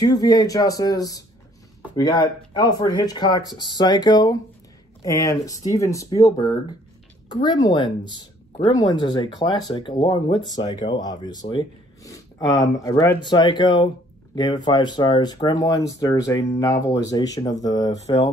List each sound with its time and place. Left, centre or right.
0.0 s speech: centre